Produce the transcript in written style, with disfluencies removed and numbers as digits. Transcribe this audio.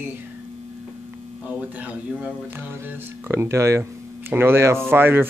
Oh, what the hell? You remember what the hell it is? Couldn't tell you. I know they have 5 different.